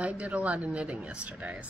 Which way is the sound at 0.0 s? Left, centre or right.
Right.